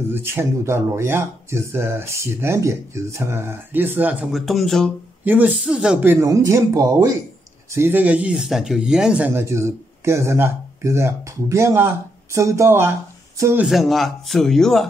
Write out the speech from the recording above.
是迁都到洛阳，就是西南边，就是历史上称为东周。因为四周被农田包围，所以这个意思呢就延伸了，就是变成了，比如说普遍啊、周到啊、周身啊、左右啊。